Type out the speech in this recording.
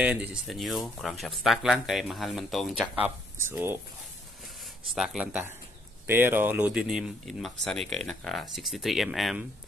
And this is the new crankshaft. Stock lang kay mahal man tong jack up. So stock lang ta. Pero loaded ni NMAX ni kay naka 63 mm.